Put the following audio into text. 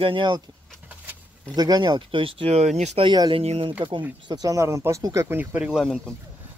Догонялки. В догонялке. То есть не стояли ни на каком стационарном посту, как у них по регламентам.